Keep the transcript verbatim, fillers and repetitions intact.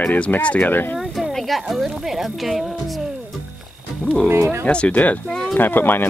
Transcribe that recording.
Varieties mixed together. I got a little bit of giant moose. Ooh, yes you did. Can I put mine in?